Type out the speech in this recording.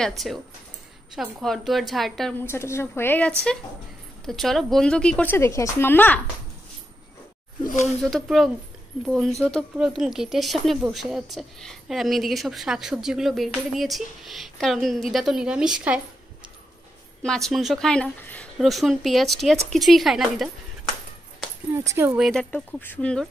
আছে ও। সব ঘর দুয়ার ঝাড়টার মোছা টোছা সব হয়ে গেছে। তো চলো বন্ধু কি করছে দেখে আসি। মাম্মা, বন্ধু তো পুরো একদম গেটের সামনে বসে আছে। আর আমি এদিকে সব শাক সবজিগুলো বের করে দিয়েছি, কারণ দিদা তো নিরামিষ খায়, মাছ মাংস খায় না, রসুন পেঁয়াজ টিয়াজ কিছুই খায় না দিদা। আজকে ওয়েদারটা খুব সুন্দর।